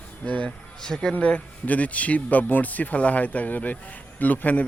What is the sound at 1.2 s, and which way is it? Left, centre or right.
A man's voice, left.